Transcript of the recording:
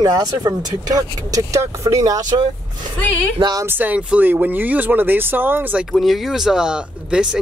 Nasser from TikTok, Flea Nasser. Flea? Now I'm saying Flea, when you use one of these songs, like when you use this in